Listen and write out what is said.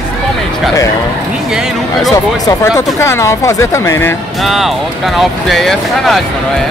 Principalmente, cara. É. Ninguém nunca jogou. Só falta outro canal fazer também, né? Não, outro canal fizer aí é sacanagem, mano. É.